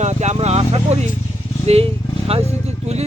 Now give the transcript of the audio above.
আমরা আশা করি যে এই সাংস্কৃতিক তুলে।